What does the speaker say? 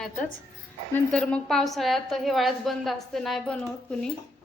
नंतर मग पावसाळ्यात हिवाळ्यात बंद असते, नाही बनवत कुणी.